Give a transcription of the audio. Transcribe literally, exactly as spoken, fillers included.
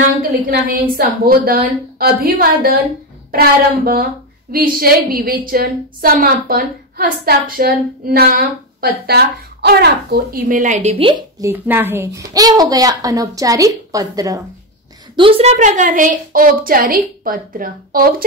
दिनांक लिखना है, संबोधन, अभिवादन, प्रारंभ, विषय विवेचन, समापन, हस्ताक्षर, नाम, पता और आपको ईमेल आईडी भी लिखना है। ये हो गया अनौपचारिक पत्र। दूसरा प्रकार है औपचारिक पत्र। औपचारिक।